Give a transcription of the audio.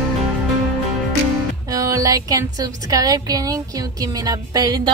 Like and subscribe करें क्योंकि मेरा बेल।